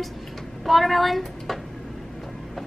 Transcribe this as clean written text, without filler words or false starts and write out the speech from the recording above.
Watermelon.